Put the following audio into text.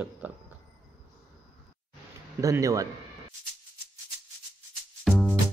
शकतात. धन्यवाद.